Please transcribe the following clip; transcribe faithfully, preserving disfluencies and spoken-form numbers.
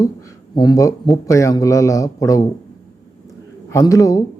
ముంబ ముప్పై అంగుళాల పొడవు. అందులో.